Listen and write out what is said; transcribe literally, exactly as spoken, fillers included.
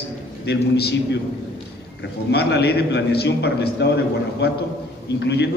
Del municipio. Reformar la Ley de Planeación para el Estado de Guanajuato, incluyendo